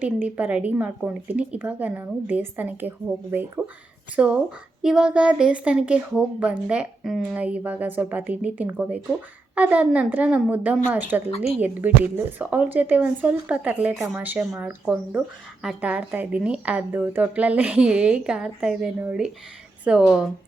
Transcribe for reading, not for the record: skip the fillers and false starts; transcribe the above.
ದೀಪ ready ಮಾಡ್ಕೊಂಡಿದ್ದೀನಿ. ಇವಾಗ ನಾನು ದೇವಸ್ಥಾನಕ್ಕೆ ಹೋಗಬೇಕು. ಸೊ ಇವಾಗ ದೇವಸ್ಥಾನಕ್ಕೆ ಹೋಗಿ ಬಂದೆ. ಇವಾಗ ಸ್ವಲ್ಪ ತಿಂಡಿ ತಿನ್ಕೋಬೇಕು. ಅದಾದ ನಂತರ ನಮ್ಮ ಮುದ್ದಮ್ಮ ಅಷ್ಟರಲ್ಲಿ ಎದ್ಬಿಟ್ಟಿದ್ಲು. ಸೊ ಅವ್ಳ ಜೊತೆ ಒಂದು ಸ್ವಲ್ಪ ತರಲೆ ತಮಾಷೆ ಮಾಡಿಕೊಂಡು ಆಟ ಆಡ್ತಾಯಿದ್ದೀನಿ. ಅದು ತೊಟ್ಲಲ್ಲೇ ಹೇಗೆ ಆಡ್ತಾಯಿದೆ ನೋಡಿ. ಸೊ.